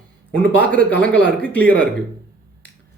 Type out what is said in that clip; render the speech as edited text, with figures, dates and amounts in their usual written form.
ஒன்று பார்க்குற கலங்கலாக இருக்குது, கிளியராக இருக்குது.